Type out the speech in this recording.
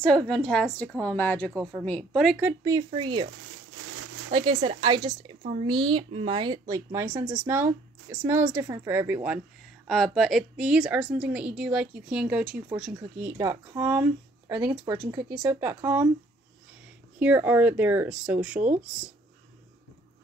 So fantastical and magical for me, but it could be for you. Like I said, for me, my sense of smell is different for everyone. But if these are something that you do like, you can go to fortunecookie.com. I think it's fortunecookiesoap.com. Here are their socials.